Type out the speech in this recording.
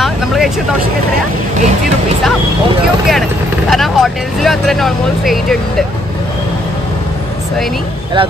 നമ്മൾ കഴിച്ച ദോശയ്ക്ക് എത്രയാ? 80 റുപ്പീസാ. ഓക്കെ ആണ്, കാരണം ഹോട്ടൽസിലും അത്ര തന്നെ ഓൾമോസ്റ്റ് റേറ്റ് ഉണ്ട്. സോ ഇനി.